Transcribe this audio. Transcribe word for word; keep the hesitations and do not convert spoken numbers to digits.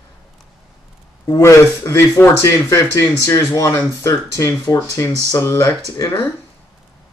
With the fourteen fifteen Series one and thirteen fourteen Select Inner.